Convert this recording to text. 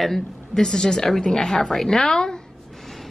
And this is just everything I have right now.